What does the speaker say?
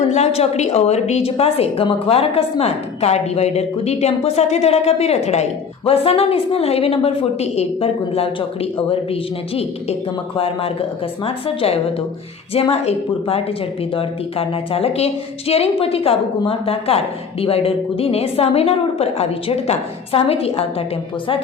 ગુંદલાવ ચોકડી ઓવરબ્રિજ પાસે ગમખ્વાર અકસ્માત. કાર ડિવાઈડર કૂદી ટેમ્પો સાથે ધડાકાભેર અથડાઈ. વલસાડના national highway number 48 પર ગુંદલાવ ચોકડી ઓવરબ્રિજ નજીક એક ગમખ્વાર માર્ગ અકસ્માત સર્જાયો હતો, જેમાં એક પૂરપાટ ઝડપી દોડતી કારના ચાલકે સ્ટીયરિંગ પરથી કાબુ ગુમાવતા કાર ડિવાઈડર કૂદીને સામેના રોડ પર આવી ચડતા સામેથી આવતા ટેમ્પો સાથે.